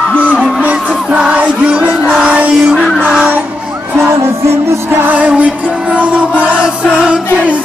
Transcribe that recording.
We were meant to fly, you and I, you and I. Colors in the sky, we can rule the world someday.